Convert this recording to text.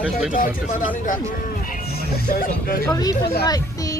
Or even like the